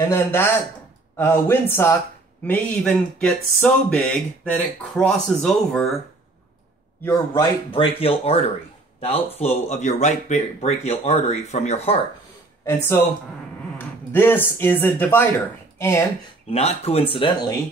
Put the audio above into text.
And then that windsock may even get so big that it crosses over your right brachial artery, the outflow of your right brachial artery from your heart. And so this is a divider. And not coincidentally,